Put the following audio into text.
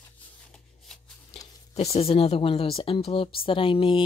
This is another one of those envelopes that I made.